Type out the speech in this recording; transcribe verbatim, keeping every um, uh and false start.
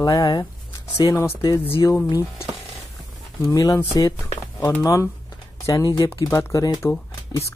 लाया है। से नमस्ते, जियो मीट, मिलन सेतु और non Chinese app की बात करें तो इस।